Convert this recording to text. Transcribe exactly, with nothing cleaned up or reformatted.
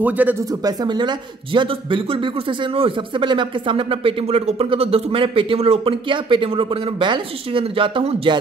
बहुत ज्यादा दोस्तों पैसा मिलने वाला है। जी हाँ दोस्त, बिल्कुल बिल्कुल सही। सबसे पहले मैं आपके सामने अपना Paytm wallet open करता हूँ। दोस्तों मैंने Paytm wallet open किया, Paytm wallet open करना बैलेंस हिस्ट्री के अंदर जाता हूँ।